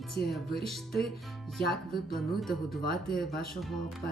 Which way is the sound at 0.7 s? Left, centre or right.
Centre.